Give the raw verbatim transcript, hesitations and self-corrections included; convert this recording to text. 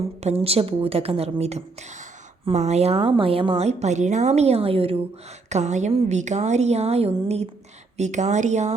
പഞ്ചഭൂതക നിർമ്മിതം. മായാമയമായി പരിണാമിയായൊരു കായം വികാരിയായൊന്നി വികാരിയാ.